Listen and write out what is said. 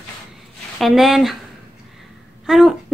And then I don't